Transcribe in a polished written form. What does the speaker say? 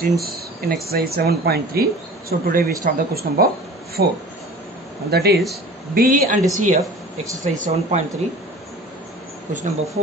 In exercise 7.3. So today we start the question number 4, and that is B and CF, exercise 7.3, question number 4.